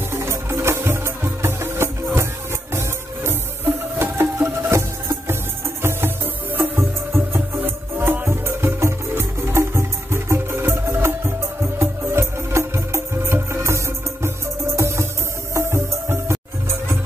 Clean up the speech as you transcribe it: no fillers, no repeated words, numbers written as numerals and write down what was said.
(no speech)